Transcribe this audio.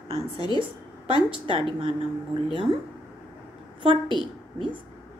Answer is Panchtadimanam mulyam 40 means.